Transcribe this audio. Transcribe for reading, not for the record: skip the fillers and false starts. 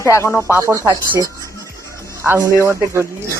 এখনো পাঁপড় খাচ্ছে আঙুলের মধ্যে গলিয়ে।